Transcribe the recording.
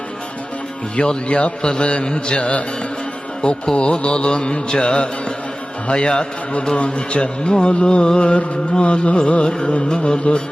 Yol yapılınca, okul olunca, hayat bulunca ne olur, ne olur, ne olur.